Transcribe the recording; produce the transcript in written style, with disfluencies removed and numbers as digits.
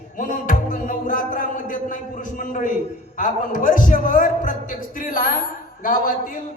म्हणून फक्त नवरात्रामध्येच नाही पुरुष मंडळी, आपण वर्षभर प्रत्येक स्त्रीला गावातील.